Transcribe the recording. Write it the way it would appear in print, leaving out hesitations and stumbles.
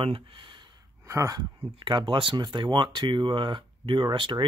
God bless them if they want to do a restoration.